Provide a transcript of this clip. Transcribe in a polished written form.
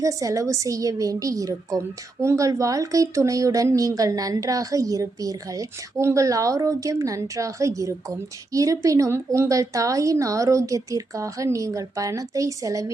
செலவு செய்ய வேண்டி இருக்கும். உங்கள் வாழ்க்கை துணையுடன் நீங்கள் நன்றாக இருப்பீர்கள். உங்கள் ஆரோக்கியம் நன்றாக இருக்கும். இருப்பினும் உங்கள் தாயின் ஆரோக்கியத்திற்காக நீங்கள் பணத்தை செலவிட.